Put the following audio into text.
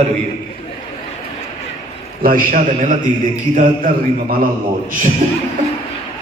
Io. Lasciatemela dire, chi tardi arriva male alloggia.